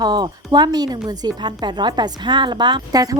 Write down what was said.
ว่ามี 14,885 อัลบั้ม แต่ท